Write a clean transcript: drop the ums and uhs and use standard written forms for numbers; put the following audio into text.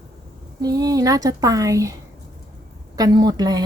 นี่น่าจะตาย กันหมดแล้ว